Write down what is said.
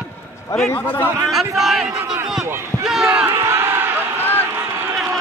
Weiter geht's, weiter geht's.